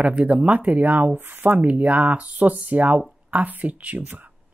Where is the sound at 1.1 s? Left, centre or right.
Right.